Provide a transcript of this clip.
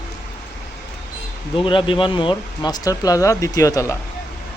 বগুড়া বিমান মোড়, master plaza, দ্বিতীয় তলা।